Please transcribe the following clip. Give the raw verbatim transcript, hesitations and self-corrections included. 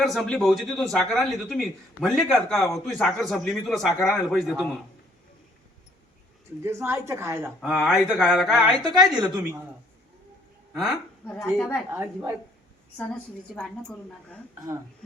संपली भाऊची तिथून साखर आणली तर तुम्ही म्हणले का का तुझी साखर संपली, मी तुला साखर आणायला पैसे देतो म्हणून? तुमचेच आयतं खायला. हा, आई तर खायला काय, आई तर काय दिलं तुम्ही? हा. हा. ते बरं आता बाय अजिबात. सणासुदीची भांडणं करू नका. हा.